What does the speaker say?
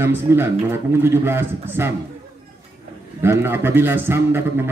69, nomor punggung 17 Sam. Dan apabila Sam dapat